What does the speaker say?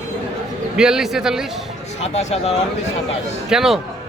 42, 43। 27,000, only 27। কেন?